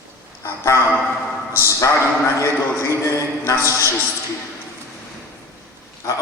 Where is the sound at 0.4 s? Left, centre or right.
Left.